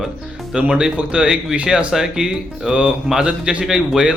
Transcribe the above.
तर मंडळी, फक्त एक विषय असा आहे की माझं तिच्याशी काही वैर.